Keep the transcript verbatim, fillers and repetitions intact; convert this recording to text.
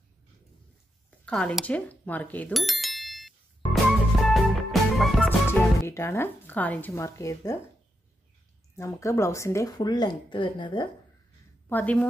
കാലിഞ്ച് മാർക്ക് ചെയ്തു. സ്റ്റിച്ച് ചെയ്യാൻ വേണ്ടിയിട്ടാണ് കാലിഞ്ച് മാർക്ക് ചെയ്തത്. നമുക്ക് ബ്ലൗസിന്റെ ഫുൾ ലെങ്ത്ത് വരുന്നത് പതിമൂന്ന്.